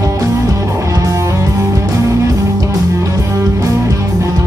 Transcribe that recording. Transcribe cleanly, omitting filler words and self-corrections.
(no speech)